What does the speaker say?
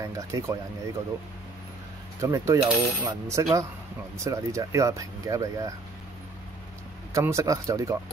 㗎，幾過癮嘅呢個都。咁亦都有銀色啦，銀色係呢隻，呢個係平夾嚟嘅。金色啦就呢個。